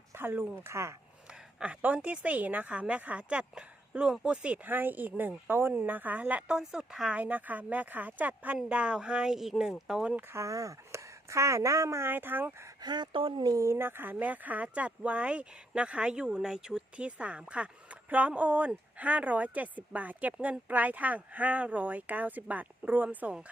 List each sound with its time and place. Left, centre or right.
0.1 s a sound: right
0.6 s speech: right
1.6 s a woman's voice: right
4.6 s speech: right
6.5 s a woman's voice: centre
7.1 s speech: right
8.7 s speech: right
9.3 s a woman's voice: centre
10.3 s a woman's voice: right
12.0 s speech: right
13.6 s speech: right; by 16.8 s centre
17.0 s speech: right